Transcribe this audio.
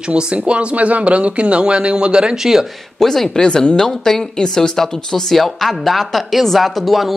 Últimos 5 anos, mas lembrando que não é nenhuma garantia, pois a empresa não tem em seu estatuto social a data exata do anúncio.